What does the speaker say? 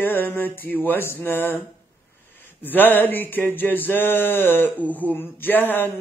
وزنا. ذلك جزاؤهم جهنم.